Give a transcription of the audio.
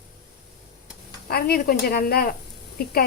பாருங்கள், இது கொஞ்சம் நல்லா திக்காக.